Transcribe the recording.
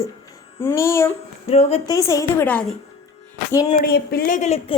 நீயும் துரோகத்தை செய்து விடாதே. என்னுடைய பிள்ளைகளுக்கு.